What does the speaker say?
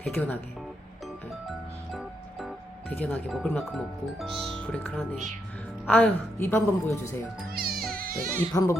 대견하게. 예. 대견하게 먹을 만큼 먹고 브레이크를 하네요. 아유, 입 한번 보여주세요. 네, 입 한번.